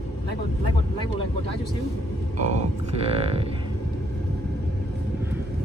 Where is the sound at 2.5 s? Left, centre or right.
Centre.